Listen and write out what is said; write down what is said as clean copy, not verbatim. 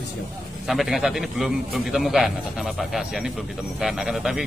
Sampai dengan saat ini belum ditemukan, atas nama Pak Kasiani belum ditemukan. Akan tetapi